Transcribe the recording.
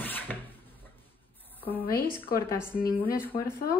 Como veis, corta sin ningún esfuerzo.